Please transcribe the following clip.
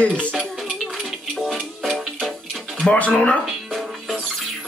Barcelona.